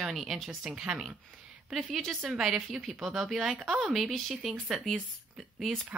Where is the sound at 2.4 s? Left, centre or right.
Centre.